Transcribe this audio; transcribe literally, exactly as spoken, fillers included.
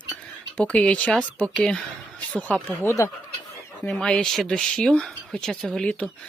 Поки є час, поки суха погода, немає ще дощів, хоча цього літу.